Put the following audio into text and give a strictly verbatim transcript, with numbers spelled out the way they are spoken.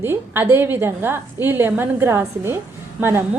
అదేవిధంగా ఈ లెమన్ గ్రాస్ని మనము.